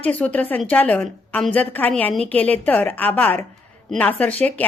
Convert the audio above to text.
सूत्रसंचालन अमजद खान यांनी केले तर आभार नासर शेख.